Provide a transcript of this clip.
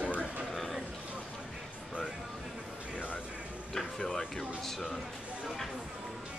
But yeah, I didn't feel like it was.